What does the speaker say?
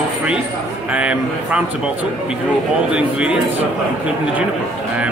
Free, farm to bottle. We grow all the ingredients, including the juniper.